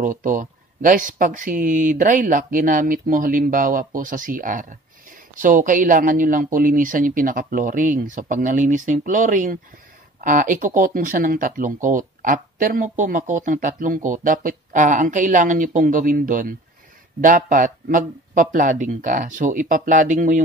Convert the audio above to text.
Roto. Guys, pag si Drylock ginamit mo halimbawa po sa CR, so kailangan nyo lang po linisan yung pinaka-flooring. So pag nalinis na yung flooring, i-coat mo siya ng tatlong coat. After mo po ma-coat ng tatlong coat, dapat ang kailangan nyo pong gawin doon, dapat magpa-flooding ka. So ipa-flooding mo yung